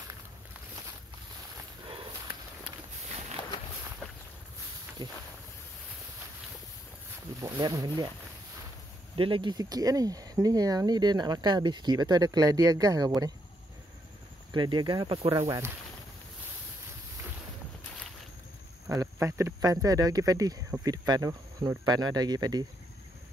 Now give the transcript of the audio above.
Okey. Lubuk liat meliat. Dia lagi sikit ni. Ni yang ni dia nak makan habis sikit. Lepas tu ada keladi agah ke apa ni. Keladi agah apa kurawan. Ha, lepas tu depan tu ada lagi padi. Tepi depan tu. No, depan tu ada lagi padi.